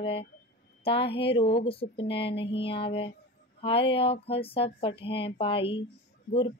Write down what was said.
ताहि रोग सुपनै नहीं आवै। हर औखद सब घट है पाई। गुर।